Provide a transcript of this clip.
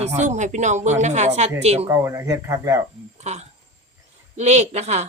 ซูมให้พี่น้องเบิ่งนะคะ ชัดเจน เก่านะเฮ็ดคักแล้ว ค่ะ เลขนะคะ